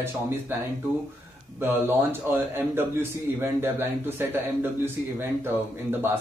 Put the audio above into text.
Xiaomi is planning to launch a MWC event. They are planning to set a MWC event in the